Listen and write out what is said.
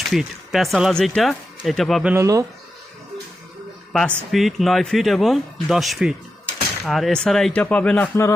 Fit. প্যাঁচালা যেটা, এটা পাবেন হলো 5 ফিট, 9 ফিট এবং 10 ফিট। আর এছাড়া এইটা পাবেন আপনারা।